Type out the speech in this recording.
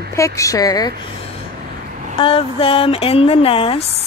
Picture of them in the nest.